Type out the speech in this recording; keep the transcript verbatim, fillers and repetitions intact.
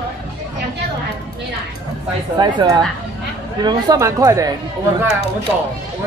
两家都还没来。塞车。塞车啊！你们算蛮快的。我们快，我们走，我们。